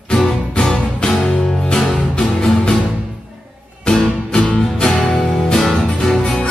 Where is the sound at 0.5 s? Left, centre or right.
Centre.